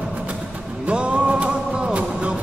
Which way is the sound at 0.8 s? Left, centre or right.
Right.